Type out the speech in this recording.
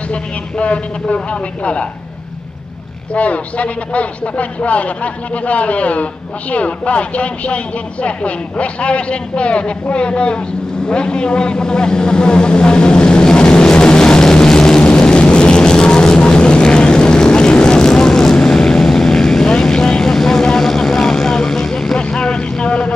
Sitting in third in the blue helmet colour. So, setting the pace, the French rider, Matthew Desario, pursued by James Shanes in second, Chris Harris in third, the three of those breaking away from the rest of the field at the moment. James Shanes has pulled out on the far side, it means that Chris Harris is now 11.